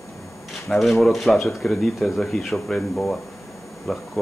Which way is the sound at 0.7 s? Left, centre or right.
Centre.